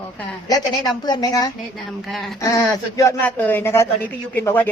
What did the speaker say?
ค่ะ แล้วจะแนะนำเพื่อนไหมคะ แนะนำค่ะ สุดยอดมากเลยนะคะ ตอนนี้พี่ยุพินบอกว่า